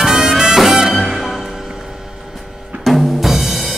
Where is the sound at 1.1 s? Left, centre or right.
Centre.